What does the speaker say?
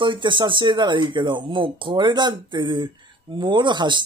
といて撮影ならいいけど、もうこれなんて、もろ走。